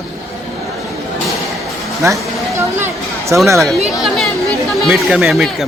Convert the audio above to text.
नाही, चव नाही लागत. मीठ कमी आहे, मीठ कमी आहे, मीठ कमी.